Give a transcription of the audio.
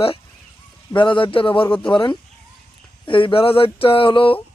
বেড়াজাইটটা ব্যবহার করতে পারেন। এই বেড়াজাইটটা হলো